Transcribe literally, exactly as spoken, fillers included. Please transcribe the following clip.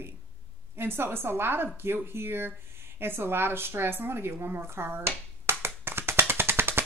And so it's a lot of guilt here. It's a lot of stress. I want to get one more card.